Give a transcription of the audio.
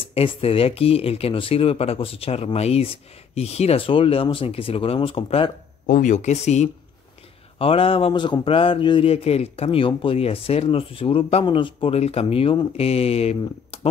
Este de aquí, el que nos sirve para cosechar maíz y girasol. Le damos en que si lo queremos comprar, obvio que sí. Ahora vamos a comprar, yo diría que el camión podría ser, no estoy seguro. Vámonos por el camión.